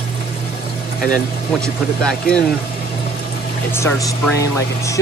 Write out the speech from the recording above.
And then once you put it back in, it starts spraying like it should.